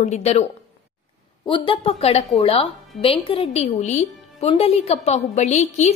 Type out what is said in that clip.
ಕೊಂಡಿದ್ದರು. ಉದ್ದಪ್ಪ ಕಡಕೋಳ, ವೆಂಕರೆಡ್ಡಿ ಹುಲಿ, ಪುಂಡಲೀಕಪ್ಪ ಹುಬ್ಬಳ್ಳಿ.